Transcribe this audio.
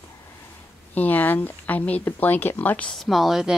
And I made the blanket much smaller than